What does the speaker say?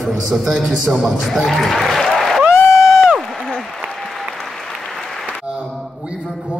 For us. So thank you so much. Thank you. We've recorded.